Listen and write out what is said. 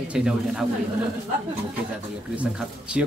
제자훈련하고 있는 목회자들, 그래서 각 지역.